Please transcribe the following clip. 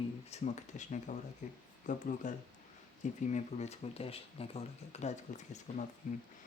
Smok też nagrał Goblugal w tym filmie po ludzku też nagrał Grackolska Słoma film.